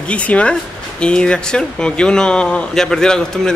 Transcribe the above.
Larguísima y de acción, como que uno ya perdió la costumbre.